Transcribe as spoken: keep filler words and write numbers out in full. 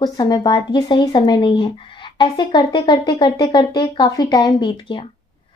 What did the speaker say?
कुछ समय बाद, ये सही समय नहीं है। ऐसे करते करते करते करते काफ़ी टाइम बीत गया।